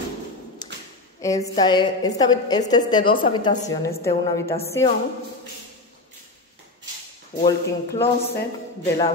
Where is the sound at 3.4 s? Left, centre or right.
Centre.